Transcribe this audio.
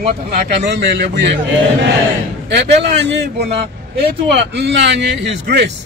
Nwata n'aka na o meelegbu ya. Ekpere anyị bụ na etu a nna anyị, His Grace.